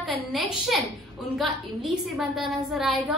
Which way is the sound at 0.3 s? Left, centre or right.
Centre.